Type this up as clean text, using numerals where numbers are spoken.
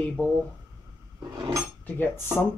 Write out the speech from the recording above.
Able to get something.